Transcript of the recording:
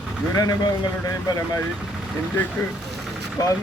ദുരനുഭവങ്ങളുടെയും ഫലമായി ഇന്ത്യക്ക്.